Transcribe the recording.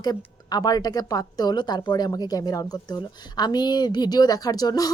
আবার এটাকে পাততে হলো, তারপরে আমাকে ক্যামেরা অন করতে হলো। আমি ভিডিও দেখার জন্য।